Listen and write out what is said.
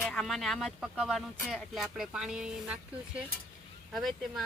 આમાં ને આમાં જ પકવવાનું છે, એટલે આપણે પાણી નાખ્યું છે. હવે તેમાં.